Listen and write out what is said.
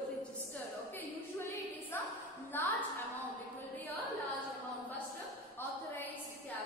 Register. Okay, usually it is a large amount. It will be a large amount. First authorized.